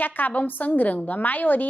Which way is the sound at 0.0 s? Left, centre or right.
Left.